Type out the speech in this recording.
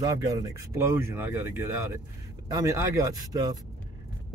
I've got an explosion I got to get out of it. I mean, I got stuff.